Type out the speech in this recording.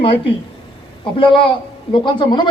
माहिती आपल्याला लोकांचं मनोबल.